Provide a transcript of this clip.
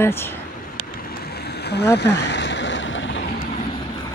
Ладно.